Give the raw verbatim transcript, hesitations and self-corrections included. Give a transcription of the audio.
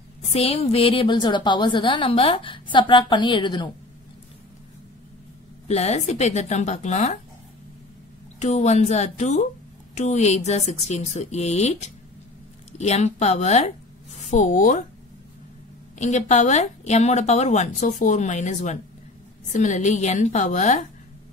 Same வேரியபிள்ஸோட பவர்ஸை தான் நம்ம subtract பண்ணி எழுதணும். பிளஸ் இப்போ இந்த டேர்ம் பார்க்கலாம். Two ones are two, two eights are sixteen, so eight m power four. இங்க power எம்மோட power one, so four minus one. Similarly, n power.